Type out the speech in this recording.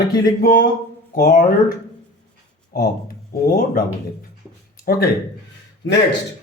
কি লিখবো? Called off, OFF। Okay, next.